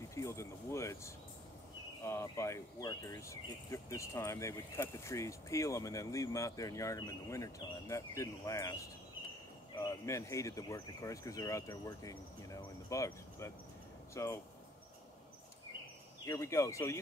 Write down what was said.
Peeled in the woods by workers. This time they would cut the trees, peel them, and then leave them out there and yard them in the wintertime. That didn't last. Men hated the work, of course, because they're out there working, you know, in the bugs. But so here we go. So you